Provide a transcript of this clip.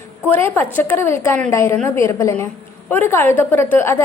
കുറെ പച്ചക്കറി വിൽക്കാനുണ്ടായിരുന്നു ബീർബലിന്. ഒരു കഴുതപ്പുറത്ത്.